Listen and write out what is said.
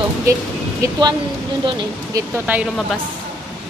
Gate 1 yun doon eh. Gate 2 tayo lumabas.